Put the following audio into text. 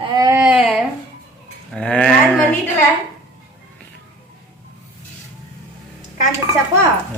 Plan பண்ணிட்டல. காஞ்சிருச்சாப்போ?